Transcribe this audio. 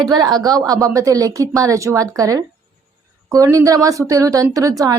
દ્વારા અગાઉ આ બાબતે લેખિતમાં રજૂઆત કરેલ. ઘોરનિંદ્રામાં સૂતેલું તંત્ર જાણે.